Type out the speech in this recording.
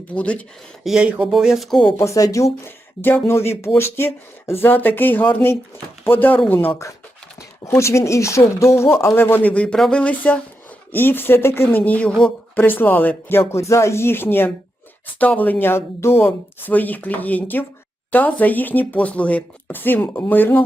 Будуть. Я їх обов'язково посадю. Дякую Новій пошті за такий гарний подарунок. Хоч він і йшов довго, але вони виправилися і все-таки мені його прислали. Дякую за їхнє ставлення до своїх клієнтів та за їхні послуги. Всім мирного.